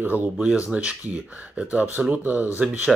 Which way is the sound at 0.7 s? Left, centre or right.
Right.